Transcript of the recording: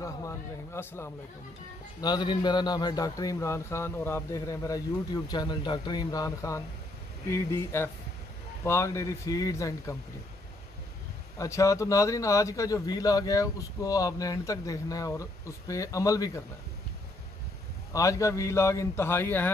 रहमान रहीम। अस्सलाम वालेकुम नाज़रीन, मेरा नाम है डॉक्टर इमरान ख़ान और आप देख रहे हैं मेरा YouTube channel doctor Imran Khan PDF Pak dairy feeds and company. अच्छा तो नाज़रीन, आज का जो वीलॉग है उसको आपने एंड तक देखना है और उस पर अमल भी करना है। आज का वीलॉग इंतहाई अहम।